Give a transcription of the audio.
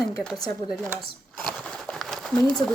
То це буде для вас. Мені це дуже.